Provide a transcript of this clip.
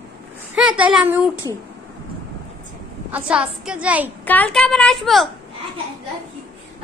হ্যাঁ, তাহলে আমি উঠি। আচ্ছা, আজকে যাই, কালকে আবার আসবো। রাখি।